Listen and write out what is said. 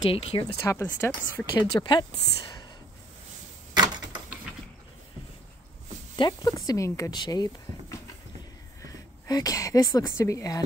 Gate here at the top of the steps for kids or pets. Deck looks to be in good shape. Okay, this looks to be added.